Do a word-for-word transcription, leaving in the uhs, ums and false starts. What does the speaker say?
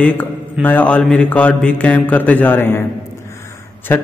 एक नया आलमी रिकॉर्ड भी कायम करते जा रहे हैं। छठे।